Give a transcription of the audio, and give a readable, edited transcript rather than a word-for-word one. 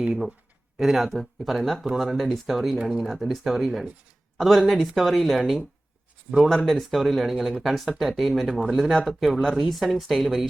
ചെയ്യുന്നു ഇതിനകത്ത്, ഈ പറയുന്ന ബ്രൂണറിന്റെ ഡിസ്കവറി ലേണിങ്ങിനകത്ത്. ഡിസ്കവറി ലേണിംഗ്, അതുപോലെ തന്നെ ഡിസ്കവറി ലേണിംഗ്, ബ്രൂണറിന്റെ ഡിസ്കവറി ലേണിംഗ് അല്ലെങ്കിൽ concept attainment model, ഇതിനകത്തൊക്കെയുള്ള reasoning style.